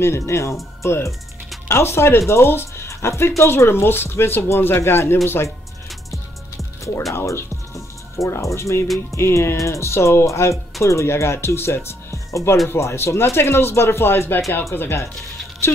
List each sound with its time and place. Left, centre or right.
0.0 s speech: left
7.2 s music: left
9.1 s speech: left